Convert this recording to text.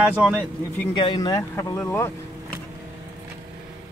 Has on it, if you can get in there, have a little look.